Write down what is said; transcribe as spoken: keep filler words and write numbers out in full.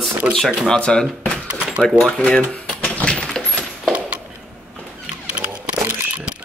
Let's, let's check from outside, like walking in. Oh, oh shit.